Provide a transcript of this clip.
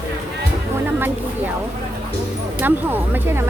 โอ้น้ำมันเขียว น้ำหอมไม่ใช่น้ำ